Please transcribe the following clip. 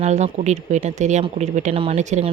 தான் கூட்டிகிட்டு போயிட்டேன், தெரியாமல் கூட்டிகிட்டு போயிட்டேன், என்னை மன்னிச்சிருங்க.